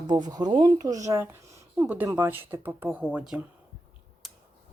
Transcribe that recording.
Або в ґрунт уже. Ну, будемо бачити по погоді.